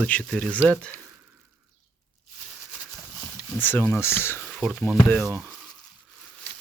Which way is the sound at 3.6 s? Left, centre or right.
Left.